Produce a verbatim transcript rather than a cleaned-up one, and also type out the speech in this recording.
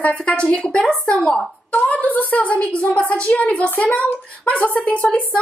Vai ficar de recuperação, ó. Todos os seus amigos vão passar de ano e você não. Mas você tem sua lição.